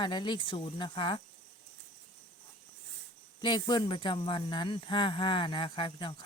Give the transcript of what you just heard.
และเลข0นะคะ เลขเบิ้ลประจำวันนั้น55นะคะพี่น้อง